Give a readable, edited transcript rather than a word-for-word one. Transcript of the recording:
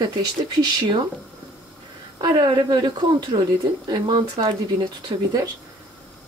Ateşte pişiyor. Ara ara böyle kontrol edin. Mantılar dibine tutabilir.